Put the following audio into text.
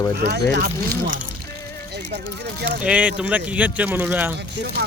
সবাই দেখবেন। এ তোমরা কি খাচ্ছ মনুরা?